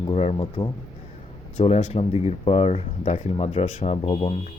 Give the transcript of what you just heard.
ঘোরার মতো। চলে আসলাম দিঘিরপাড় দাখিল মাদ্রাসা ভবন।